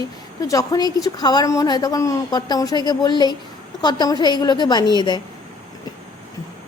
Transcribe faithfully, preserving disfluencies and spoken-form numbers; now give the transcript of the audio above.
তো যখনই কিছু খাওয়ার মন হয় তখন কর্তামশাইকে বললেই কর্তামশাই এগুলোকে বানিয়ে দেয়।